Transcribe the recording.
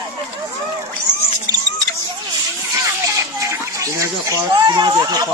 今天这花起码这是花。